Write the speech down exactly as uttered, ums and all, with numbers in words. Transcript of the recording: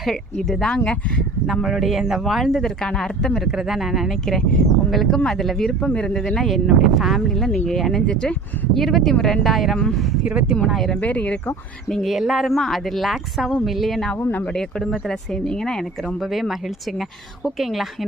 இதுதாங்க நம்மளுடைய இந்த வாழ்ந்ததற்கான அர்த்தம் இருக்கிறதா நான் நினைக்கிறேன். உங்களுக்கும் அதில் விருப்பம் இருந்ததுன்னா என்னுடைய ஃபேமிலியில் நீங்கள் இணைஞ்சிட்டு இருபத்தி ரெண்டாயிரம் இருபத்தி மூணாயிரம் பேர் இருக்கும். நீங்கள் எல்லாருமா அது லேக்ஸாகவும் மில்லியனாகவும் நம்மளுடைய குடும்பத்தில் சேர்ந்தீங்கன்னா எனக்கு ரொம்பவே மகிழ்ச்சிங்க. ஓகேங்களா?